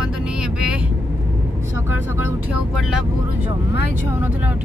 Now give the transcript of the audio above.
ଏବେ ସକାଳୁ ସକାଳୁ ଉଠିବାକୁ ପଡ଼ିଲା ଭୋରୁ, ଜମା ଇଚ୍ଛା ହଉନଥିଲା।